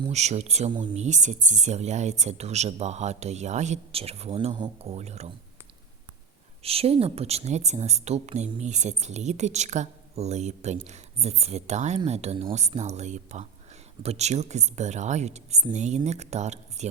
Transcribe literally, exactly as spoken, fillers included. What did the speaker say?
Тому що у цьому місяці з'являється дуже багато ягід червоного кольору. Щойно почнеться наступний місяць літечка, липень, зацвітає медоносна липа. Бджілки збирають з неї нектар, з